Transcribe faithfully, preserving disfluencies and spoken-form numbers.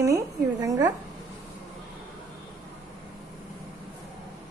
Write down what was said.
ఈ విధంగా.